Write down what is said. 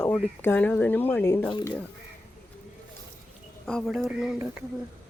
ഒടിക്കാനോ അതിന് മണി ഉണ്ടാവില്ല. അവിടെ ഒരെണ്ണം ഉണ്ട് കേട്ടോ.